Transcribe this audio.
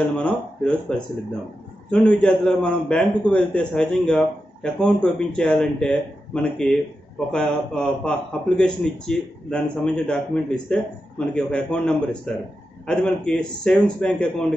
మనం ఈరోజు పరిశీలిద్దాం. చూడండి విద్యార్థులు, మనం బ్యాంకుకు వెళ్తే సహజంగా అకౌంట్ ఓపెన్ చేయాలంటే మనకి ఒక అప్లికేషన్ ఇచ్చి దానికి సంబంధించిన డాక్యుమెంట్లు ఇస్తే మనకి ఒక అకౌంట్ నెంబర్ ఇస్తారు. అది మనకి savings bank account.